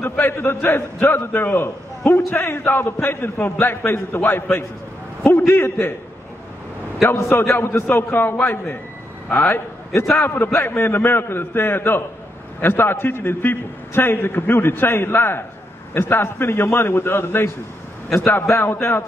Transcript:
The faith of the judges thereof. Who changed all the painting from black faces to white faces? Who did that? That was the so-called white man. All right? It's time for the black man in America to stand up and start teaching his people, change the community, change lives, and start spending your money with the other nations and start bowing down.